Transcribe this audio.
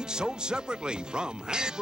Sold separately from Hasbro.